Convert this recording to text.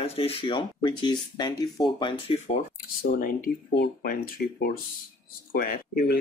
Ratio, which is 94.34. So 94.34 square, you will